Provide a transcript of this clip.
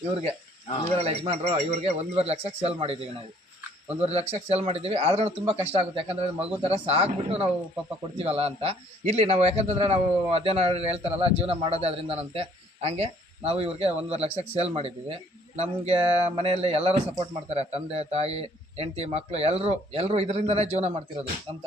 ಇವ್ರಿಗೆ ಇದರಲ್ಲಿ ಯಜಮಾನ್ರು, ಇವ್ರಿಗೆ 1.5 ಲಕ್ಷಕ್ಕೆ ಸೇಲ್ ಮಾಡಿದ್ದೀವಿ ನಾವು. 1.5 ಲಕ್ಷಕ್ಕೆ ಸೇಲ್ ಮಾಡಿದ್ದೀವಿ. ಆದ್ರೂ ತುಂಬ ಕಷ್ಟ ಆಗುತ್ತೆ, ಯಾಕಂದರೆ ಮಗು ಥರ ಸಾಕ್ಬಿಟ್ಟು ನಾವು ಪಾಪ ಕೊಡ್ತೀವಲ್ಲ ಅಂತ. ಇಲ್ಲಿ ನಾವು ಯಾಕಂತಂದರೆ ನಾವು ಅದೇನೋ ಹೇಳ್ತಾರಲ್ಲ, ಜೀವನ ಮಾಡೋದೇ ಅದರಿಂದನಂತೆ. ಹಂಗೆ ನಾವು ಇವ್ರಿಗೆ 1.5 ಲಕ್ಷಕ್ಕೆ ಸೇಲ್ ಮಾಡಿದ್ದೀವಿ. ನಮಗೆ ಮನೆಯಲ್ಲಿ ಎಲ್ಲರೂ ಸಪೋರ್ಟ್ ಮಾಡ್ತಾರೆ, ತಂದೆ ತಾಯಿ, ಹೆಂಡತಿ, ಮಕ್ಕಳು ಎಲ್ಲರೂ ಎಲ್ಲರೂ ಇದರಿಂದನೇ ಜೀವನ ಮಾಡ್ತಿರೋದು ನಮ್ಮ.